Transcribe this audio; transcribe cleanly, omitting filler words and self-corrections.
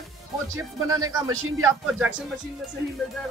वो चिप्स बनाने का मशीन भी आपको जैक्सन मशीन में से ही मिल जाएगा।